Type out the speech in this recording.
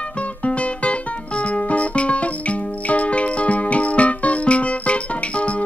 (no speech)